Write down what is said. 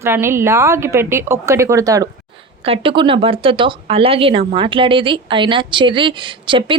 లాగి పెట్టి ఒక్కటి కొడతాడు. కట్టుకున్న భర్తతో అలాగే నా మాట్లాడేది? అయినా చెర్రీ.